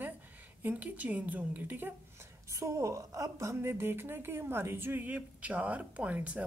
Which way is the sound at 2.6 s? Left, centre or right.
Right.